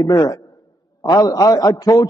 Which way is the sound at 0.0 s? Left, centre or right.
Left.